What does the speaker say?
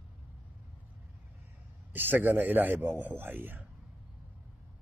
Isagana Ilaahay baa wuxuu hayaa.